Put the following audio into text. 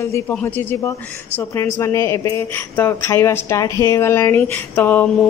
ଜଲ୍ଦି ପହଞ୍ଚିଯିବ। Show friends ମାନେ, ଏବେ ତ ଖାଇବା ଷ୍ଟାର୍ଟ ହେଇଗଲାଣି, ତ ମୁଁ।